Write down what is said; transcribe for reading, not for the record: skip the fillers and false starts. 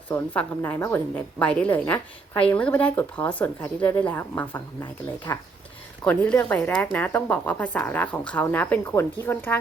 สนฟังคำนายมากกว่าหนึ่งใบได้เลยนะ ใครยังเลือกไม่ได้กด pause ส่วนใครที่เลือกได้แล้วมาฟังคำนายกันเลยค่ะ คนที่เลือกใบแรกนะ ต้องบอกว่าภาษารักของเขานะ เป็นคนที่ค่อนข้าง